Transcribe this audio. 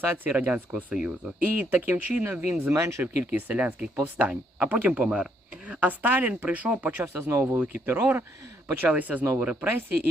Радянського Союзу. І таким чином він зменшив кількість селянських повстань, а потім помер. А Сталін прийшов, почався знову великий терор, почалися знову репресії.